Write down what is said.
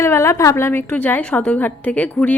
বিকেলবেলা ভাবলাম একটু যাই সদরঘাট থেকে ঘুরিয়ে।